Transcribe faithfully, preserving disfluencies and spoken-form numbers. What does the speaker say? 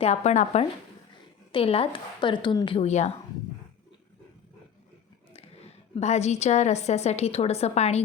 त्या पण आपण तेलात परतून घेऊया. भाजीच्या रस्स्यासाठी थोडंसं पाणी.